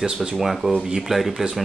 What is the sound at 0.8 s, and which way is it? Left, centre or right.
Speech, centre.